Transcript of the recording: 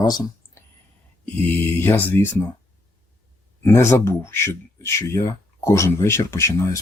Разом. І я, звісно, не забув, що я кожен вечір починаю з